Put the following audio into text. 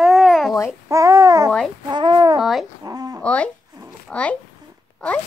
Oi, oi, oi, oi, oi, oi.